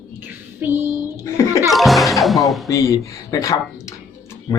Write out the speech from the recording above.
ฟี เมาฟรีนะครับ